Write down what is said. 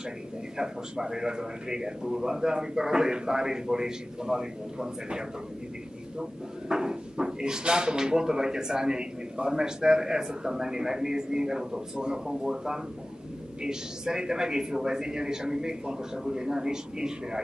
Segíteni, tehát most már ő azon régen túl van, de amikor hazajött Párizsból és itthon alig volt koncertje, akkor mi mindig hívtuk. És látom, hogy bontogatja szárnyait, mint karmester, el szoktam menni megnézni, legutóbb Szolnokon voltam, és szerintem egész jó vezényel, és ami még fontosabb, ugye nagyon inspirálja.